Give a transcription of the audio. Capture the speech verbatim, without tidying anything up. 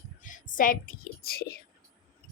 Sir দিয়েছে।